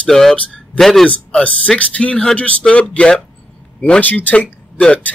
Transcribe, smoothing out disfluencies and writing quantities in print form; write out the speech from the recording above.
Stubs. That is a 1600 stub gap. Once you take the